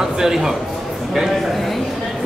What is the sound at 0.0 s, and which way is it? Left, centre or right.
Speech, centre.